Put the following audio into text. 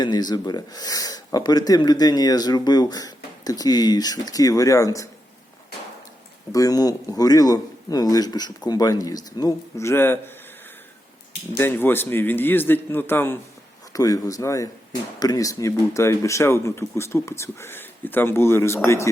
І забере. А перед тим людині я зробив такий швидкий варіант, бо йому горіло, ну, лиш би, щоб комбайн їздив. Ну, вже день восьмий він їздить, ну там хто його знає. Він приніс мені був так якби ще одну таку ступицю, і там були розбиті.